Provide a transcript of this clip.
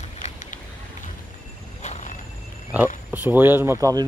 Alors, ce voyage m'a permis de